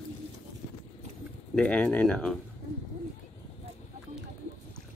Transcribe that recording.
The end, and oh.